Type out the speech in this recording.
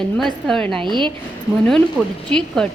जन्मस्थळ नाही, म्हणून पुढची.